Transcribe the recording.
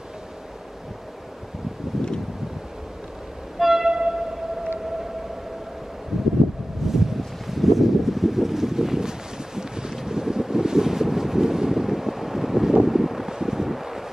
(no speech)